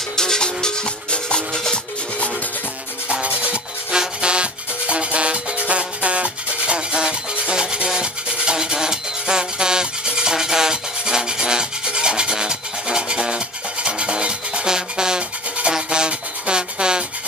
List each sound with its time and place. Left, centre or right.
0.1 s music: centre
3.1 s music: right